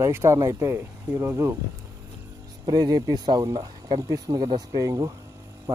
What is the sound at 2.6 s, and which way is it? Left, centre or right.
Speech, right.